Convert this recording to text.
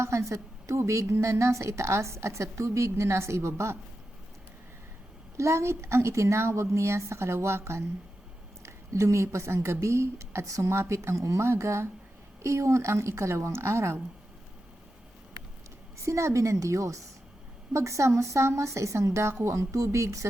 Sa tubig na nasa itaas at sa tubig na nasa ibaba. Langit ang itinawag niya sa kalawakan. Lumipas ang gabi at sumapit ang umaga, iyon ang ikalawang araw. Sinabi ng Diyos, "Magsama-sama sa isang dako ang tubig sa